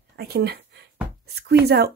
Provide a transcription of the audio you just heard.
I can squeeze out